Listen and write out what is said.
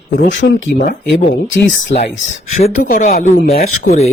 রসুন কিমা এবং cheese slice. সেদ্ধ করা আলু ম্যাশ করে।